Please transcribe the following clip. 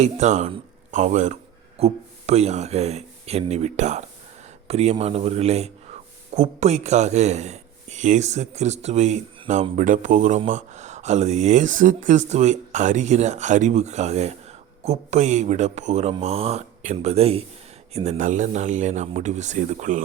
தான் அவர் குப்பையாக எண்ணிவிட்டார். பிரியமானவர்களே, குப்பைக்காக இயேசு கிறிஸ்துவை நாம் விடப்போகிறோமா, அல்லது இயேசு கிறிஸ்துவை அறிகிற அறிவுக்காக குப்பையை விடப்போகிறோமா என்பதை இந்த நல்ல நாளிலே நாம் முடிவு செய்து கொள்ளலாம்.